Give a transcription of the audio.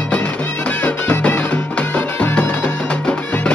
(no speech)